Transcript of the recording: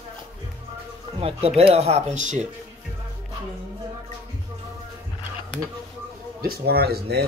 I'm like the bellhop and shit. This wine is nasty.